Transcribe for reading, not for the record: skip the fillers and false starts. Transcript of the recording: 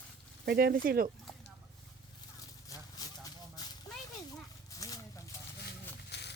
ไปเดินไปสิลูก ไม่ถึงอ่ะ นี่ไงต่ำๆก็มี